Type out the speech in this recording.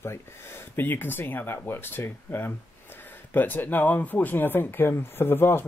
But you can see how that works too. But no, unfortunately, I think for the vast